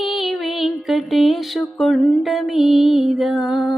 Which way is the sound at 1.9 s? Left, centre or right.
Left.